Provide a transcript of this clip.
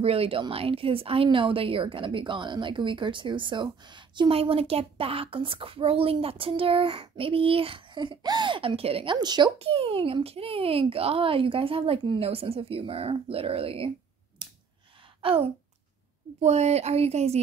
Really don't mind, because I know that you're gonna be gone in like a week or two, so you might want to get back on scrolling that Tinder, maybe. I'm kidding. I'm joking. I'm kidding. God, you guys have like no sense of humor, literally. Oh, what are you guys